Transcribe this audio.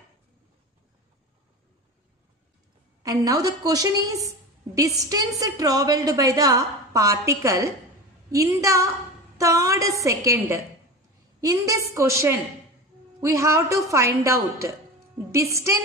And now the question is distance traveled by the particle in the third second. In this question, we have to find out distance.